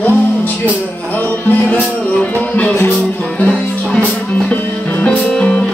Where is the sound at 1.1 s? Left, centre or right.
Left.